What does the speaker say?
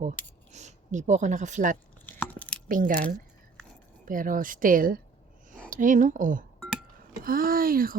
Hindi po ako naka-flat pinggan. Pero still, ayun oh. Ay, nako.